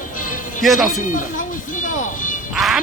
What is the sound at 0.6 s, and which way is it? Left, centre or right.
Speech, centre.